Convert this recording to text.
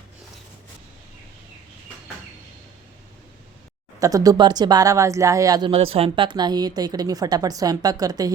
तर आता दुपारचे 12 वाजले आहे, अजून माझा स्वयंपाक नाही. तर इकडे मी फटाफट स्वयंपाक करते.